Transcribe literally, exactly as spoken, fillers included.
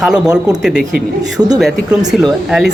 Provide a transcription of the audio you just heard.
ভালো বল করতে দেখিনি, শুধু ব্যতিক্রম ছিল অ্যালিস।